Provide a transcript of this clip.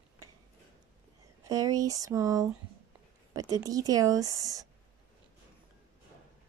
Very small, but the details.